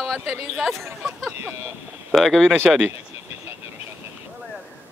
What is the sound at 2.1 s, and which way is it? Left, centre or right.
Speech, centre.